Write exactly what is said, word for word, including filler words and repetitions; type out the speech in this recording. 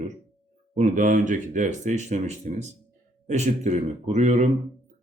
Bunu daha önceki derste işlemiştiniz. Eşittirimi kuruyorum.